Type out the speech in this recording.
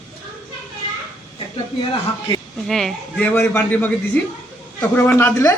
একটা পেয়ারা হাফ খেয়ে হ্যাঁ। দিয়ে আবার বান্টির মাকে দিছি, তখন আবার না দিলে।